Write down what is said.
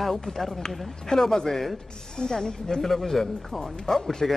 Ubhuti Aaron ke lo. Hello, Mazet. Kunjani, bhuti? Ngiyaphila, kunjani? Ngikhona. Awuhle.